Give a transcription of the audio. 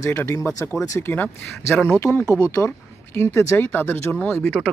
যে এটা ডিম বাচ্চা করেছে কিনা। যারা নতুন কবুতর কিনতে যাই তাদের জন্য এই ভিডিওটা।